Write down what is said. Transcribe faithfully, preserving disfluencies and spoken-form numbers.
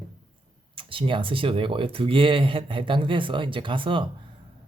신경 안 쓰셔도 되고 두 개에 해당돼서 이제 가서.